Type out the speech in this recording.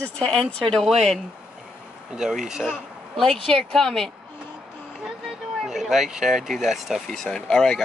To enter to win. Is that what you said? Like, share, comment. Yeah, like, share, do that stuff he said. All right, guys.